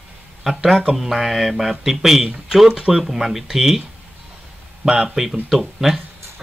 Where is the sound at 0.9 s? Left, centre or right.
Centre.